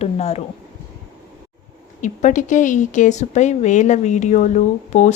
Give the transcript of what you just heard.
అంటున్నారు. ఇప్పటికే ఈ కేసుపై వేల వీడియోలు,